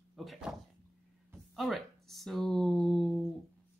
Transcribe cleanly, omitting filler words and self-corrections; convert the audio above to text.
Okay. All right, so.